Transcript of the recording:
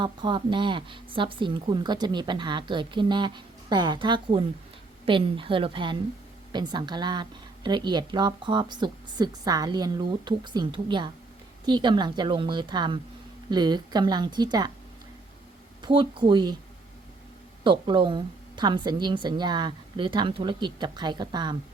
อบคอบแน่ ทรัพย์สินคุณก็จะมีปัญหาเกิดขึ้นแน่ แต่ถ้าคุณเป็น Hierophant เป็นสังฆราช ละเอียดรอบคอบศึกษาเรียนรู้ทุกสิ่งทุกอย่าง ที่กำลังจะลงมือทำหรือกำลังที่จะ พูดคุย ตกลงทำสัญญาหรือทำธุรกิจกับใครก็ตาม